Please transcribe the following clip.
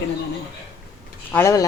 அளவெல்லாம்.